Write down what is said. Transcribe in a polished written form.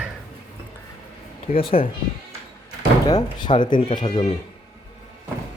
ঠিক আছে, এটা 3.5 কাঠা জমি।